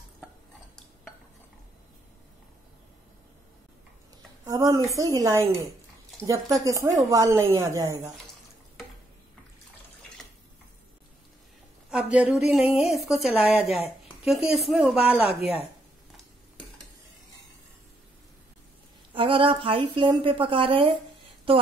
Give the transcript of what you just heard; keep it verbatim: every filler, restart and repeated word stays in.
अब हम इसे हिलाएंगे जब तक इसमें उबाल नहीं आ जाएगा। अब जरूरी नहीं है इसको चलाया जाए क्योंकि इसमें उबाल आ गया है। अगर आप हाई फ्लेम पे पका रहे हैं तो।